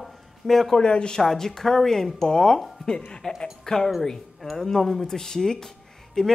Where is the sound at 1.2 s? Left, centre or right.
Centre.